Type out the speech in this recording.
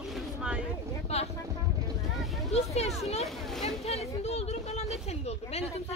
İsmail. Bak. Tut sen şunu. Ben bir tanesini doldururum, kalan da sen doldur. Ben tüm.